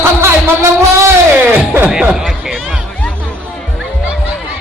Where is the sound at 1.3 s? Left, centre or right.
Right.